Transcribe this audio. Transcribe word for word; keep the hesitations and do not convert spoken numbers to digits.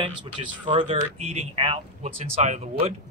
Which is further eating out what's inside of the wood.